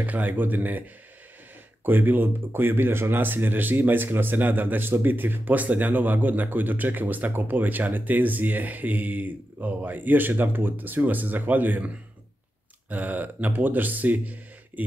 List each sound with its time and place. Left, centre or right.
0.0 s speech: right
1.9 s speech: right
12.9 s speech: right